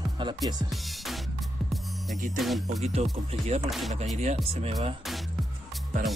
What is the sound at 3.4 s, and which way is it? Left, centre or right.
Music, right.